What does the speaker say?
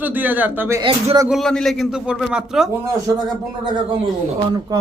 2000। তবে এক জোড়া গোল্লা নিলে কিন্তু পড়বে মাত্র 1500 টাকা, 15 টাকা কম হইব না। কম।